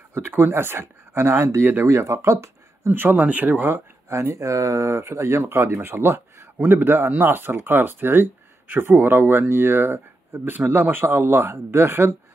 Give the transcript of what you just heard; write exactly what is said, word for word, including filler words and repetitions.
تكون أسهل. أنا عندي يدوية فقط، ان شاء الله نشريوها يعني آه، في الأيام القادمة ان شاء الله. ونبدا نعصر القارص تاعي. شوفوه راهو يعني آه، بسم الله ما شاء الله الداخل.